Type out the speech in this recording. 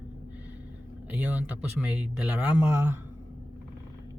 Ayun, tapos may Dollarama.